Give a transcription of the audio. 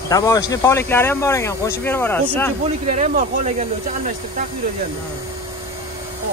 Добавочный poliklari ham bor ekan, qo'shib berib yuborasiz. Qo'shimcha poliklari ham bor, xohlaganlar uchun almashtirib taqib yuradiganlar.